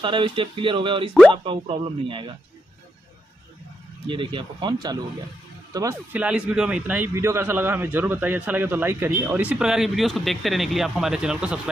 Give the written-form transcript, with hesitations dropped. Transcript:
सारा step clear हो गया और इस बार आपका वो प्रॉब्लम नहीं आएगा। ये देखिए आपका फ़ोन चालू हो गया। तो बस फिलहाल इस वीडियो में इतना ही। वीडियो कैसा लगा हमें जरूर बताइए, अच्छा लगे तो लाइक करिए और इसी प्रकार की वीडियोस को देखते रहने के लिए आप हमारे चैनल को सब्सक्राइब।